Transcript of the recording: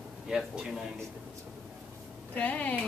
Yep, 290. Dang.